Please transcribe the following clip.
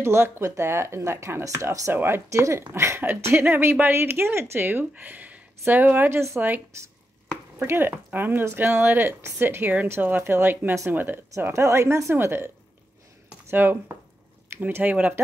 Luck with that and that kind of stuff. So I didn't have anybody to give it to. So I just like, forget it. I'm just gonna let it sit here until I feel like messing with it. So I felt like messing with it. So let me tell you what I've done.